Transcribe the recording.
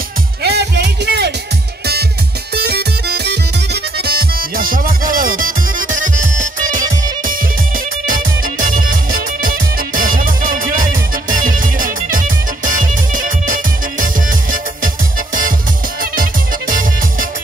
Evet, Güney. Yaşa bakalım. Yaşa bakalım Günaydın. İkinci Günaydın.